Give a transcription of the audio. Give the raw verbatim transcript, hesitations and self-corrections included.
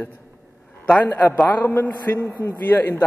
Dein Erbarmen finden wir in